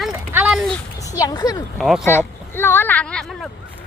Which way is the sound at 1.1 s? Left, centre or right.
Centre.